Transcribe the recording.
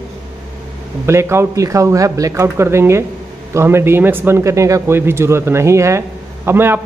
Blackout लिखा हुआ है, ब्लैकआउट कर देंगे तो हमें DMX बंद करने का कोई भी ज़रूरत नहीं है। अब मैं आपको